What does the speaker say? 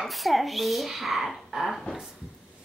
We had a.